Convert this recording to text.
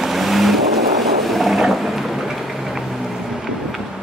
(no speech)